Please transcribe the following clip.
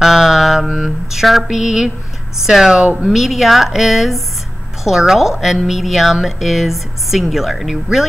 Sharpie. So media is plural and medium is singular. And you really